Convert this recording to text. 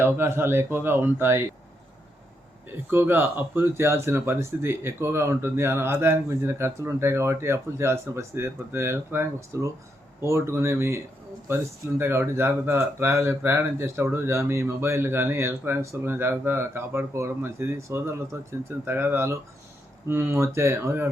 అవకాశాలు ఎక్కువగా ఉంటాయి. ఎక్కువగా అప్పులు చేయాల్సిన పరిస్థితి ఎక్కువగా ఉంటుంది. ఆదాయానికి మించిన ఖర్చులు ఉంటాయి కాబట్టి అప్పులు చేయాల్సిన పరిస్థితి ఏర్పడుతుంది. ఎలక్ట్రానిక్ వస్తువులు పోగొట్టుకునే మీ పరిస్థితులు ఉంటాయి కాబట్టి జాగ్రత్త. ప్రయాణం చేసేటప్పుడు మీ మొబైల్ కానీ ఎలక్ట్రానిక్ వస్తువులు కానీ జాగ్రత్తగా కాపాడుకోవడం మంచిది. సోదరులతో చిన్న చిన్న తగాదాలు వచ్చే.